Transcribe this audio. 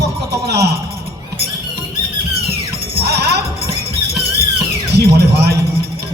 তোমরা। কি বলে ভাই?